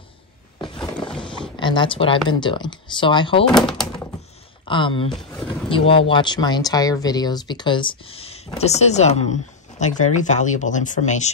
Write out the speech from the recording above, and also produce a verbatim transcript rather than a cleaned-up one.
And that's what I've been doing. So I hope um, you all watch my entire videos, because this is um like very valuable information.